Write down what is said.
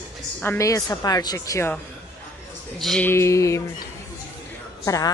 Amei essa parte aqui, ó, de